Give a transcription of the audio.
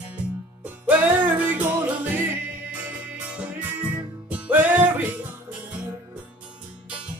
Where we gonna live? Where we gonna learn?